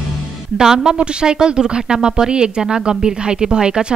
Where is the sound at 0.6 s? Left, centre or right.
Centre.